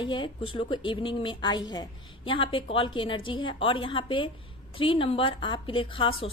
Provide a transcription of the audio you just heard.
है, कुछ लोग को इवनिंग में आई है। यहाँ पे कॉल की एनर्जी है और यहाँ पे 3 नंबर आपके लिए खास हो।